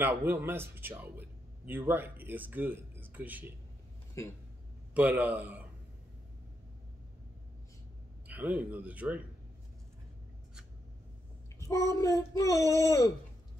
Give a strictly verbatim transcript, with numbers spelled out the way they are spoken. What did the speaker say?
I will mess with y'all with it. You're right. It's good. It's good shit. Hmm. But uh, I don't even know the drink. Swamp love.